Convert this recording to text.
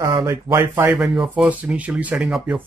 like Wi-Fi when you are first initially setting up your